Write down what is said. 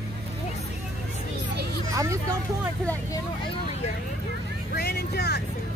I'm just going to point to that general area. Brandon Johnson.